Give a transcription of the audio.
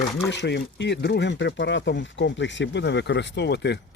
Розмішуємо і другим препаратом в комплексі будемо використовувати.